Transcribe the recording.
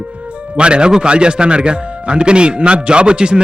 వాడు ఎలాగో కాల్ చేస్తాన్నాడుగా, అందుకని నాకు జాబ్ వచ్చేసింది.